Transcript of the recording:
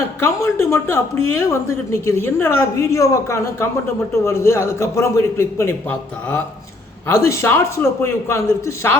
Comment மட்டும் அப்படியே வந்துக்கிட்டு நிற்கிது. என்னடா வீடியோவை காணும், கமெண்ட் மட்டும் வருது. அதுக்கப்புறம் போய் கிளிக் பண்ணி பார்த்தா அது ஷார்ட்ஸில் போய் உட்காந்துருச்சு.